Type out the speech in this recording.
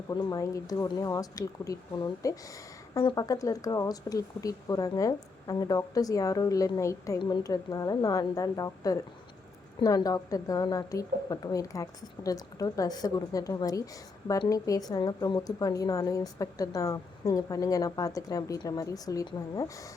பொண்ணு மயங்கிட்டு உடனே ஹாஸ்பிட்டல் கூட்டிகிட்டு போகணுன்ட்டு அங்கே பக்கத்தில் இருக்கிற ஹாஸ்பிட்டல் கூட்டிகிட்டு போகிறாங்க. அங்கே டாக்டர்ஸ் யாரும் இல்லை நைட் டைமுன்றதுனால நான் தான் டாக்டர், நான் டாக்டர் தான், நான் ட்ரீட்மெண்ட் பண்ணுறோம், எனக்கு ஆக்சஸ் பண்ணுறதுக்கு மட்டும் நர்ஸை கொடுங்கன்ற மாதிரி பரணி பேசுகிறாங்க. அப்புறம் முத்துப்பாண்டியும் நானும் இன்ஸ்பெக்டர் தான், நீங்கள் பண்ணுங்கள் நான் பார்த்துக்கிறேன் அப்படின்ற மாதிரி சொல்லியிருந்தாங்க.